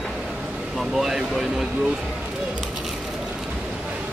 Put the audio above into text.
My boy, everybody knows rules.